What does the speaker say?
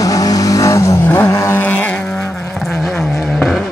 (no speech)